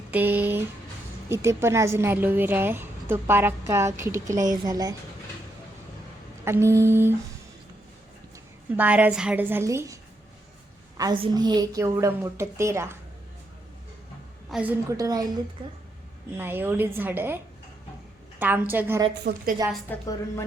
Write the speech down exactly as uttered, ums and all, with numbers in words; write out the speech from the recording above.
ते इथे पण अजून ॲलोवेरा आहे, तो पाराक्का खिडकीला हे झाला आहे. आणि बारा झाडं झाली. अजून हे एक एवढं मोठं तेरा. अजून कुठं राहिलेत का? नाही, एवढीच झाडं आहे. तर आमच्या घरात फक्त जास्त करून.